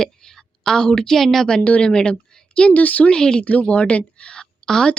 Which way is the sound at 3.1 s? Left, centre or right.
Centre.